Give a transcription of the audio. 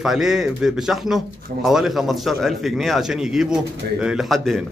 عليه بشحنه حوالي 15000 جنيه عشان يجيبه لحد هنا.